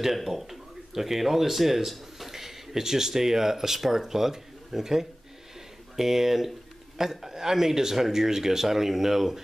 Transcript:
Deadbolt. Okay, and all this is, it's just a spark plug, okay? And I made this 100 years ago, so I don't even know.